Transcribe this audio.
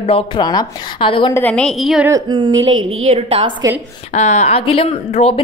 ഡോക്ടറാണ്. അതുകൊണ്ട് തന്നെ ഈ ഒരു നിലയിൽ ഈ ഒരു ടാസ്കിൽ അഖിലും റോബിനും.